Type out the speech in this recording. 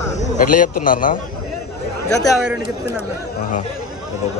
ఎట్లా చెప్తున్నారనా? జత 52 చెప్తున్నాను.